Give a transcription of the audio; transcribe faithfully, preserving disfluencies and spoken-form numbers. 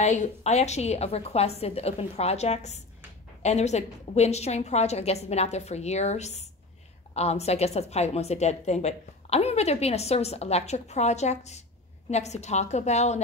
I, I actually uh, requested the open projects, and there was a Windstream project. I guess it's been out there for years. Um, so I guess that's probably almost a dead thing. But I remember there being a Service Electric project next to Taco Bell.